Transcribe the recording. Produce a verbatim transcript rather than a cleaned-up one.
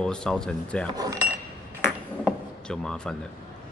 烧成这样，就麻烦了。